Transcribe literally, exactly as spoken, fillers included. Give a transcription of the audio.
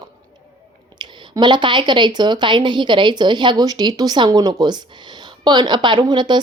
मला काय करायचं काय नाही करायचं ह्या गोष्टी तू सांगू नकोस. पण पारू म्हणत.